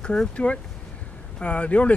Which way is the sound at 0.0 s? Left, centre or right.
Centre.